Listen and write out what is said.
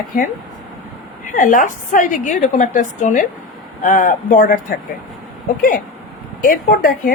দেখেন, হ্যাঁ, লাস্ট সাইডে গিয়ে এরকম একটা স্টোনের বর্ডার থাকবে। ওকে, এরপর দেখেন।